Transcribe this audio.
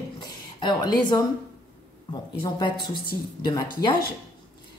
Alors, les hommes, bon, ils n'ont pas de souci de maquillage.